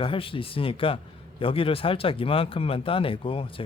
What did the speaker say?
할 수 있으니까 여기를 살짝 이만큼만 따내고.